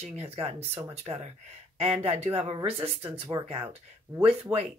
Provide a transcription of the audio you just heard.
Has gotten so much better. And I do have a resistance workout with weights.